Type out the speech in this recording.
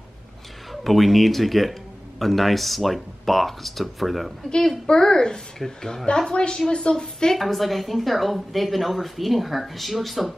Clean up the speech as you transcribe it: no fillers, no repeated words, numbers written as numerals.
But we need to get a nice like box for them. I gave birth. Good God. That's why she was so thick. I was like, I think they've been overfeeding her because she looks so